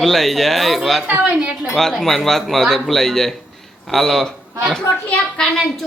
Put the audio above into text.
ભૂલાઈ જાય વાત. લેતા હોય ને એટલે વાતમાં ને વાતમાં તો ભૂલાઈ જાય. હાલો. એક રોટલી આપ કાનાને.